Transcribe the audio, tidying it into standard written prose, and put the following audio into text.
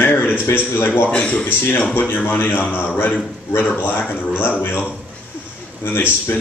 Married, it's basically like walking into a casino and putting your money on red or black on the roulette wheel, and then they spin.